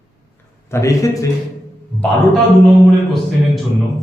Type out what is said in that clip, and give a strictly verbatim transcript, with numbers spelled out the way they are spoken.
তাহলে এক্ষেত্রে বারোটা দু নম্বরের কোশ্চেনের জন্য।